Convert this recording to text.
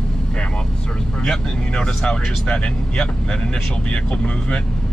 Okay, I'm off the service brake. Yep, and you notice how just that, that initial vehicle movement.